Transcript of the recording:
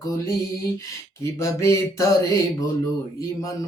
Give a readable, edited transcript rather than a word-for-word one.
কলি, কিভাবে তরে বলো ইমান।